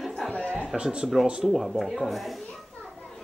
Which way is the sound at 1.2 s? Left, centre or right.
Right.